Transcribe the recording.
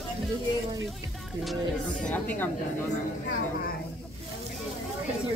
This one's good. Okay, I think I'm done on that one.